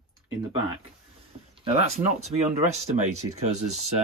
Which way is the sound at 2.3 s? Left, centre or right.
Right.